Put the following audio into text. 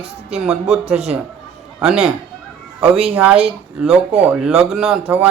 સ્થિતિ મજબૂત થશે અને અવિવાહિત લોકો લગ્ન થવાની.